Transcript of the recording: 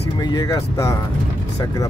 Sí me llega hasta Sacramento.